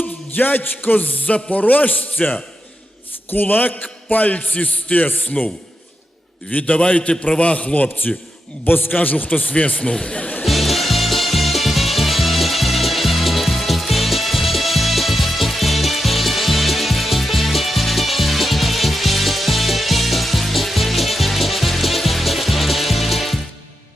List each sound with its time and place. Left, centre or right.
0.0 s music: left
1.3 s a man's voice: left
3.2 s a man's voice: left
6.6 s a man's voice: left
8.6 s a man's voice: left
9.7 s a man's voice: left
10.4 s music: centre